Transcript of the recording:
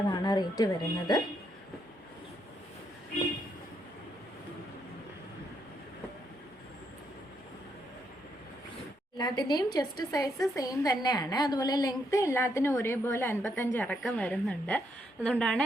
അതാണ് റേറ്റ് വരുന്നത്. എല്ലാത്തിന്റെയും chest size same തന്നെയാണ്. അതുപോലെ ലെങ്ത്ത് എല്ലാത്തിനും ഒരേപോലെ 55 ഇറക്കം വരുന്നുണ്ട്. അതുകൊണ്ടാണ്.